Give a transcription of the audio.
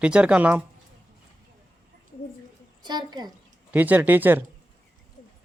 Teacher का नाम? Teacher, teacher.